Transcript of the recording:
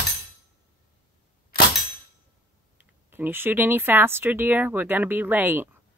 Can you shoot any faster, dear? We're going to be late.